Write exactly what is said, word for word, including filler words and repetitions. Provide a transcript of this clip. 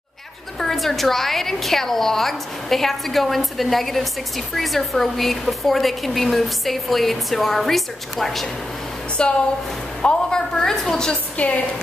After the birds are dried and cataloged, they have to go into the negative sixty freezer for a week before they can be moved safely to our research collection. So all of our birds will just get